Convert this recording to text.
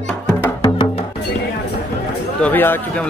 तो अभी आ चुके हैं।